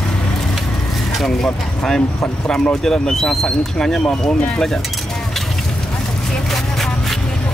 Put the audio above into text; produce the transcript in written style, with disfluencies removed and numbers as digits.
ចង់គាត់ថែមសាច់500ទៀតដោយសារសាច់ឆ្ងាញ់ហ្នឹងបងប្អូនកុំភ្លេច។